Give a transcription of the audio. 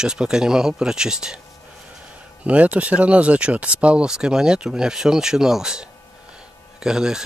Сейчас пока не могу прочесть. Но это все равно зачет. С павловской монеты у меня все начиналось. Когда я